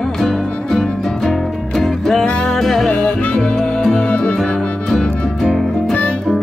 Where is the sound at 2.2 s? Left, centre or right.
Left.